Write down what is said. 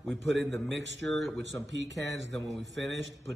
We put in the mixture with some pecans. Then when we finished, put